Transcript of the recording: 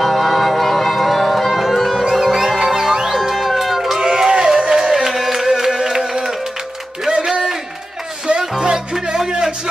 여기 선택大きな拍手。